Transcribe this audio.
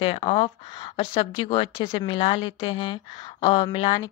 हैं ऑफ और सब्जी को अच्छे से मिला लेते हैं। और मिलाने।